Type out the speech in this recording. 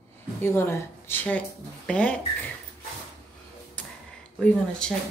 You're gonna check back. We're gonna check.